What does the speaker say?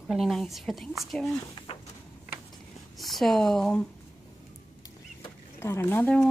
Really nice for Thanksgiving. So, got another one.